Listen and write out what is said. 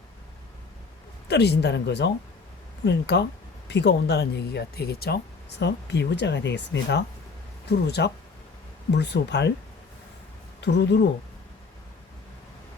떨어진다는 거죠. 그러니까 비가 온다는 얘기가 되겠죠. 그래서 비우자가 되겠습니다. 두루잡, 물수발, 두루두루.